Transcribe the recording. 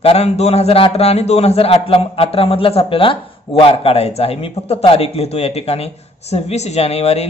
कारण 2018 आणि 2018 मधलाच आपल्याला वार काढायचा आहे. मी फक्त तारीख लिहितो या ठिकाणी, 26 जानेवारी.